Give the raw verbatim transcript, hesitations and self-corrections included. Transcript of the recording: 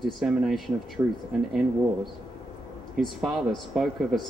Dissemination of truth and end wars. His father spoke of a